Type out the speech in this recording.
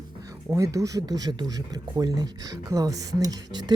Ой, дуже-дуже-дуже прикольний, класний.